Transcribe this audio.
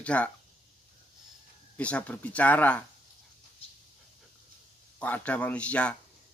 Tidak bisa berbicara. Kok ada manusia?